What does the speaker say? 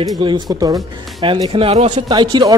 এগুলো ইউজ করতে পারবেন। অ্যান্ড এখানে আরও আছে তাইচির।